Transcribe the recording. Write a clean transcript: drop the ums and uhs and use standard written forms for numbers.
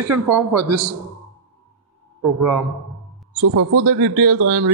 Form for this program. So for further details, I am.